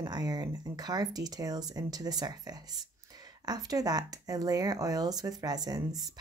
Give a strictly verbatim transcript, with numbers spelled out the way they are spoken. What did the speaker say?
Iron and carve details into the surface. After that, I layer oils with resins.